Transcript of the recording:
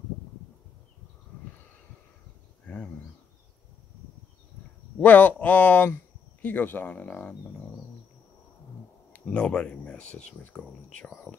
Yeah, man. Well, he goes on and on, Manolo. Nobody messes with Golden Child.